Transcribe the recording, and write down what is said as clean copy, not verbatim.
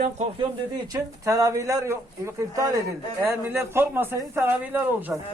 Korkuyorum dediği için teravihler yok, iptal edildi. Eğer millet korkmasaydı teravihler olacaktı.